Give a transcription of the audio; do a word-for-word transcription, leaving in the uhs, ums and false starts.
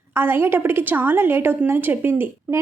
అది అయ్యేటప్పటికి చాలా లేట్ అవుతుందని చెప్పింది. నేను.